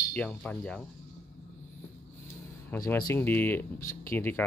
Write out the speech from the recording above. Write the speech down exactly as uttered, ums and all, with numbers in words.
yang panjang, masing-masing di kiri kanan.